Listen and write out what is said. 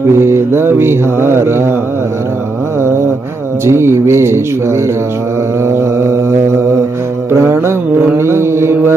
వేద విహార జీవేశ్వర ప్రణము.